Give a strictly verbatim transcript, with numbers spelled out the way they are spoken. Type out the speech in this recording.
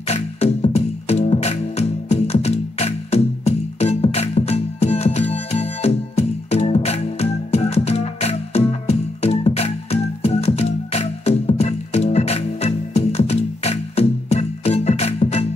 (no speech)